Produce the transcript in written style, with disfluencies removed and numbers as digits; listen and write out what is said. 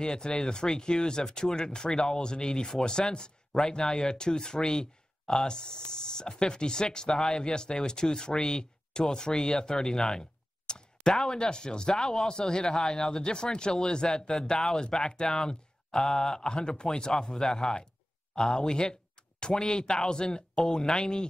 Here today, the three Qs of $203.84. Right now, you're at 2356. The high of yesterday was 203.39. Dow Industrials. Dow also hit a high. Now, the differential is that the Dow is back down 100 points off of that high. We hit 28,090.